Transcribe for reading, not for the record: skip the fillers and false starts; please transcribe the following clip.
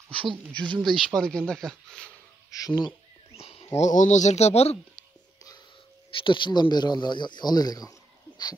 Ушул жүзүмдө иш бар экен да, ака. Шуну оно жерде бар, 3-4 жылдан бери ала элек.